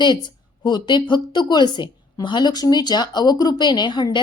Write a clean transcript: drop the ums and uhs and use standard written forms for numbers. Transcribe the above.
होते फक्त कोळसे. महालक्ष्मीच्या अवकृपेने हंड्यात.